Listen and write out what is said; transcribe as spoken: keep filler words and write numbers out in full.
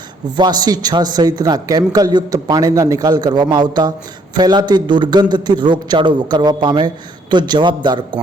વાસી છાશ સહિતના કેમિકલયુક્ત પાણીના નિકાલ કરવામાં આવતા ફેલાતી દુર્ગંધથી રોગચાળો વકરવા પામે તો જવાબદાર કોણ?